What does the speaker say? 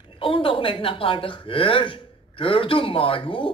Onu doğum evinə apardıq. Ver, gördün mayu?